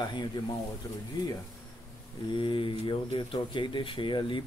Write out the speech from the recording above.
Carrinho de mão outro dia e eu toquei e deixei ali.